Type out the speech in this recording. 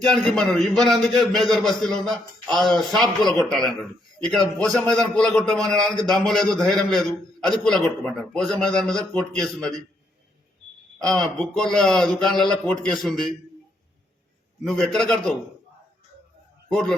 ఇమ్మన్నారు. ఇవ్వనందుకే major బస్తీలో ఉన్న ఆ షాప్ కూలగొట్టాలంటాడు. ఇక్కడ పోషం మైదాన్ కూలగొట్టమనడానికి దమ్ము లేదు, ధైర్యం లేదు, అది కూలగొట్టమంటారు. పోషం మైదాన్ మీద కోర్టు కేసు ఉన్నది, బుక్కోళ్ళ దుకాణాలలో కోర్టు కేసు ఉంది. నువ్వు ఎక్కడ కడతావు కోర్టులో?